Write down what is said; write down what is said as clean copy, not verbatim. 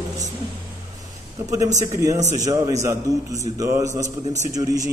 Né? Então podemos ser crianças, jovens, adultos, idosos, nós podemos ser de origem